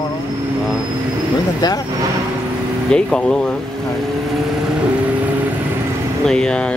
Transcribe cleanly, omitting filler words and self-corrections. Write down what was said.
Nguyễn Thanh Trá. Giấy còn luôn hả? Này.